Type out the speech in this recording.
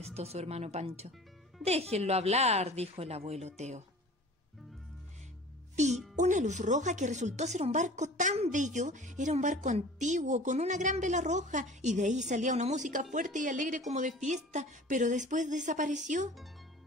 Su hermano Pancho. Déjenlo hablar, dijo el abuelo Teo. Vi una luz roja que resultó ser un barco tan bello. Era un barco antiguo con una gran vela roja y de ahí salía una música fuerte y alegre como de fiesta, pero después desapareció.